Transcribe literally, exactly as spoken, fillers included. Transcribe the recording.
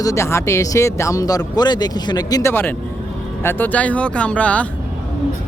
যদি হাটে এসে দাম দর করে দেখে শুনে কিনতে পারেন। তো যাই হোক, আমরা।